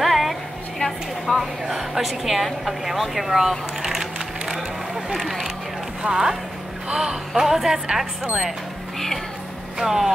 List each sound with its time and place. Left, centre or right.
0.0 s a sound: centre
1.4 s speech: centre
3.3 s a sound: centre
6.0 s speech: centre
7.3 s speech: centre
9.8 s speech: centre